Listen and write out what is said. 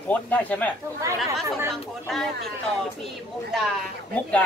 โพสต์ได้ใช่ไหม แล้วก็ส่งทางโพสต์ได้ติดต่อพี่มุกดา มุกดา